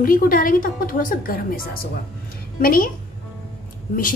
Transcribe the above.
उंगली को डालेंगे तो आपको थोड़ा सा गर्म एहसास होगा। मैंने ये मिश्री।